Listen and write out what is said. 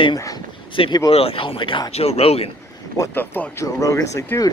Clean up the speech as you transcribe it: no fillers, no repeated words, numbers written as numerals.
Same people are like, oh my God, Joe Rogan. What the fuck, Joe Rogan? It's like, dude,